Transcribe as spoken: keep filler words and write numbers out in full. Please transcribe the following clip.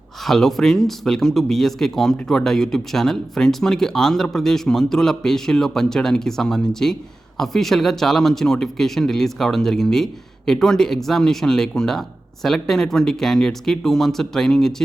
Hello friends, welcome to B S K Competitive Adda YouTube channel. Friends, మనకి ఆంధ్రప్రదేశ్ మంత్రుల పేషీల్లో పనిచేయడానికి సంబంధించి అఫీషియల్గా చాలా మంచి నోటిఫికేషన్ రిలీజ్ కావడం జరిగింది. ఎటువంటి ఎగ్జామినేషన్ లేకుండా సెలెక్ట్ అయినటువంటి క్యాండిడేట్స్కి two months training ఇచ్చి.